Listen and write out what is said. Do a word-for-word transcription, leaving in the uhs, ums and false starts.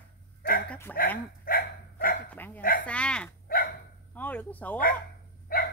Chào các bạn, chào các bạn gần xa. Thôi đừng có sủa.